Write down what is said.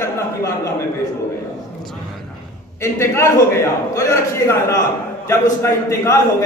अल्लाह की बारगाह में पेश हो गया, इंतकाल हो गया। तो जो रखिएगा रात, जब उसका इंतकाल हो गया।